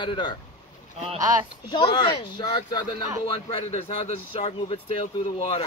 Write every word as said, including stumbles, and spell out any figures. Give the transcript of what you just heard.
Predator? Us. Sharks. Sharks are the number one predators. How does a shark move its tail through the water?